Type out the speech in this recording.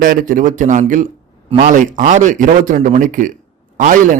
2024 மாலை 6:22 மணிக்கு ஆயில.